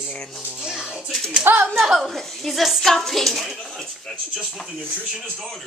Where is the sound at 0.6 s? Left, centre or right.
Centre.